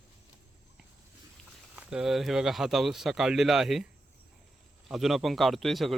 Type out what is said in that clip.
तर हे बघा, हा तवसा काढलेला आहे. अजून आपण काढतोय सगळे.